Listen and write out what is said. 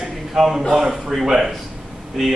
It can come in one of three ways. The